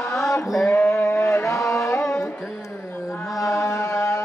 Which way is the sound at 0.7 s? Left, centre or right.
Left.